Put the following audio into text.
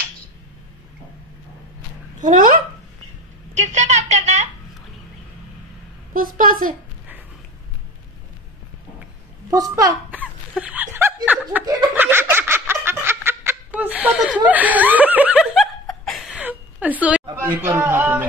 Hello, किससे बात करना है? पुष्पा से। पुष्पा। पुष्पा तो छोड़। अब एक बार उठा।